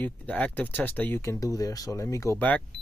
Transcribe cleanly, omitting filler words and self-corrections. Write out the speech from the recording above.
The active test that you can do there. So let me go back.